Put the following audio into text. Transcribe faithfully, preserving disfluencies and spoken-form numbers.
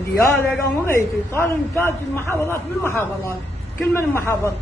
ديالى قاموا ميتين، صار إنتاج المحافظات بالمحافظات، كل من محافظ.